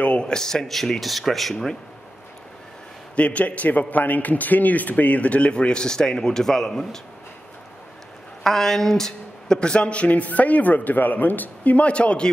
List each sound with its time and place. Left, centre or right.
0.0 s speech: left; by 1.8 s centre
3.2 s a man's voice: left; by 7.0 s centre
8.5 s a man's voice: centre; by 12.3 s left